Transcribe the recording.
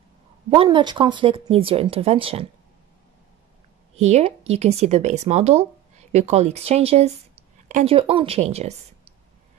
One merge conflict needs your intervention. Here, you can see the base model, your colleagues' changes, and your own changes.